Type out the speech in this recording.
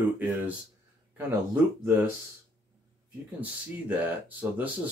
Is kind of loop this, if you can see that. So this is